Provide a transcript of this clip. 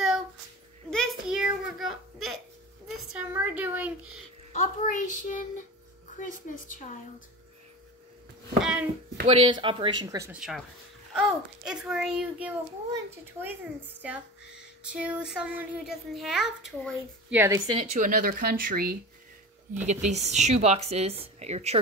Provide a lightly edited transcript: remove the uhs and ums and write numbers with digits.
So this year this time we're doing Operation Christmas Child. And what is Operation Christmas Child? Oh, it's where you give a whole bunch of toys and stuff to someone who doesn't have toys. Yeah, they send it to another country. You get these shoe boxes at your church.